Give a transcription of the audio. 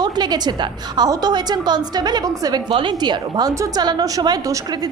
চোট লেগেছে তার। আহত হয়েছেন কনস্টেবল এবং সিভিক ভলেন্টিয়ারও। ভাঙচুর চালানোর সময় দুষ্কৃতীদের।